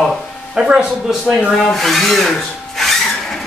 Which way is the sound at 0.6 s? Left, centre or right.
Centre.